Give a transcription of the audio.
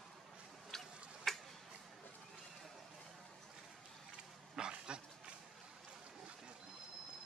ដល់ចេញ។